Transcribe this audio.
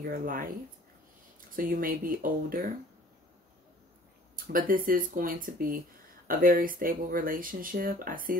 Your life. So you may be older, but this is going to be a very stable relationship. I see.